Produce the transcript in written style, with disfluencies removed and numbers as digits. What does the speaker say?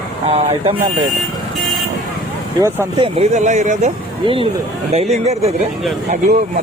Item ಮೇಲೆ rate. ಇವತ್ತು ಸಂತೆ ಏನ್ರಿ ಇದೆಲ್ಲ ಇರೋದು? ಡೈಲಿ ಹಿಂಗೆ ಇರ್ತೈತ್ರಿ ಹಗ್ಲು?